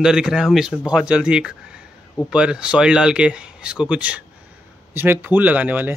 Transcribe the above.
सुंदर दिख रहा है। हम इसमें बहुत जल्द ही एक ऊपर सॉइल डाल के इसको कुछ, इसमें एक फूल लगाने वाले हैं।